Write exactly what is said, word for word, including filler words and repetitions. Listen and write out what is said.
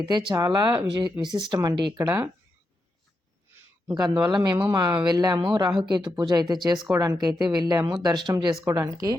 అయితే చాలా విశిష్టం అండి ఇక్కడ. ఇంకా అందువల్ల మేము మా వెళ్ళాము, రాహుకేతు పూజ అయితే చేసుకోవడానికి అయితే వెళ్ళాము, దర్శనం చేసుకోవడానికి.